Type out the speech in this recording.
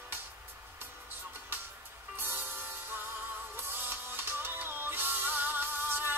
정말 고마워요.